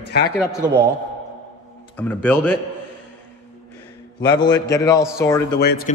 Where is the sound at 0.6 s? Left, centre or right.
Centre.